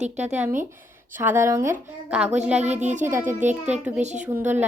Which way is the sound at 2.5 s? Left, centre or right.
Right.